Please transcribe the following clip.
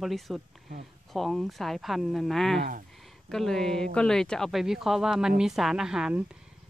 บริสุทธิ์ ของสายพันธุ์นะ ก็เลยจะเอาไปวิเคราะห์ว่ามันมีสารอาหาร